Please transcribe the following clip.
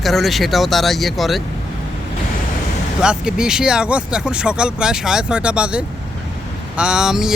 হলে সেটাও তারা ইয়ে করে। তো আজকে 20শে আগস্ট, এখন সকাল প্রায় 6:30 বাজে। আমি।